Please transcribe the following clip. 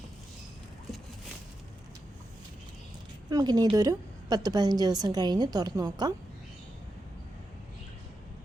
നമുക്കിനി ഇതൊരു 10-15 ദിവസം കഴിഞ്ഞ് തുറന്ന് നോക്കാം.